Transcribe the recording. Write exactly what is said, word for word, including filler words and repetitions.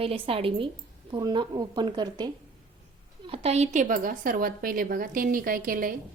पहिले साडी मी पूर्ण ओपन करते. आता इथे बघा, सर्वात पहिले बघा त्यांनी काय केलंय.